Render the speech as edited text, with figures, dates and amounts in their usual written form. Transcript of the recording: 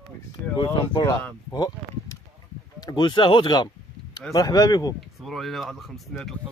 جلسه برا، جلسه haut de gamme. مرحبا بكم. صبروا علينا واحد 5 سنين.